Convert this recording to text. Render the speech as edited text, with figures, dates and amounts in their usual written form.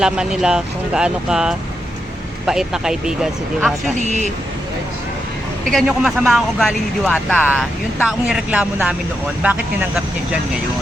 Malaman nila kung gaano ka bait na kaibigan si Diwata. Actually, tignan nyo kung masama ang ugali ni Diwata. Yung taong nireklamo namin noon, bakit tinanggap niya dyan ngayon?